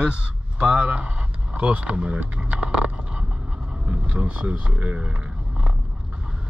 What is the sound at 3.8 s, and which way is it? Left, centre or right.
Speech, right.